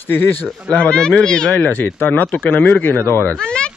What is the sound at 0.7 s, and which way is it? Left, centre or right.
Speech, left.